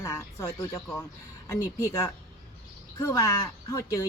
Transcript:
ล่ะซอยตัวเจ้าของ อันนี้พี่ก็ คือว่าเฮาเจอ